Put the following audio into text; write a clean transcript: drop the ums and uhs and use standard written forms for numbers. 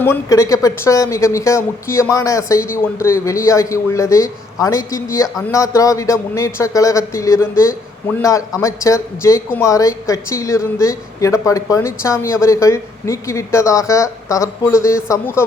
முன் கிடைக்கப்பெற்ற மிக மிக முக்கியமான செய்தி ஒன்று வெளியாகி உள்ளது. அனைத்திந்திய அண்ணா திராவிட முன்னேற்றக் கழகத்திலிருந்து முன்னாள் அமைச்சர் ஜெயக்குமாரை கட்சியிலிருந்து எடப்பாடி பழனிசாமி அவர்கள் நீக்கிவிட்டதாக தற்பொழுது சமூக.